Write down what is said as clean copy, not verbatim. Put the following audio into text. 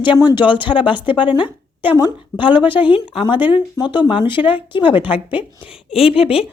যেমন জল ছাড়া বাঁচতে পারে না, তেমন ভালোবাসাহীন আমাদের মতো মানুষেরা কিভাবে থাকবে? এই ভেবে।